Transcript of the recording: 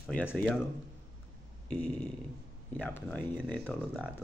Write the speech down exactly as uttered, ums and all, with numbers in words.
Lo había sellado y ya, pues ahí llené todos los datos.